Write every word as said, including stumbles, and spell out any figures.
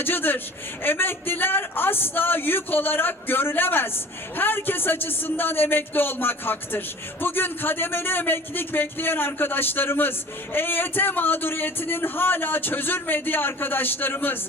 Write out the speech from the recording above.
Acıdır. Emekliler asla yük olarak görülemez. Herkes açısından emekli olmak haktır. Bugün kademeli emeklilik bekleyen arkadaşlarımız, E Y T mağduriyetinin hala çözülmediği arkadaşlarımız,